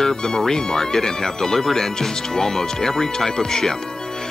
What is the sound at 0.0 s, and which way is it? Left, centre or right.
Speech, left.